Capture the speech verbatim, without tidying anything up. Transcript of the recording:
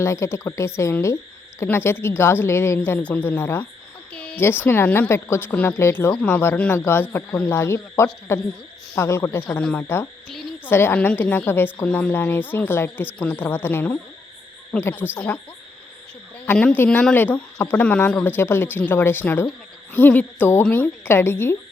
Like అయితే కొట్టేసేయండి. ఇక్కడ నా చేతికి గాజు లేదేంటి అనుకుంటున్నారా? జస్ట్ నేను అన్నం పెట్టుకొచ్చుకున్న ప్లేట్లో మా వరుణ్ నా గాజు పట్టుకొని లాగి పొట్టని పగలు కొట్టేశాడనమాట. సరే అన్నం తిన్నాక వేసుకుందాంలే అనేసి ఇంకా లైట్ తీసుకున్న తర్వాత నేను ఇక్కడ చూసారా, అన్నం తిన్నానో లేదో అప్పుడే మా నాన్న రెండు చేపలు తెచ్చి ఇంట్లో పడేసినాడు. ఇవి తోమి కడిగి.